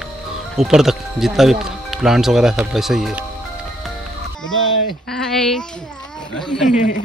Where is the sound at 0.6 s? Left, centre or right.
Centre.